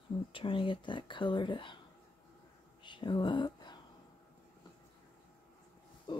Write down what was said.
I'm trying to get that color to show up.